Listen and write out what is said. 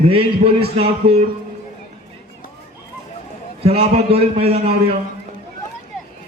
Range police Nagpur. चला, आपण त्वरित मैदानावर या.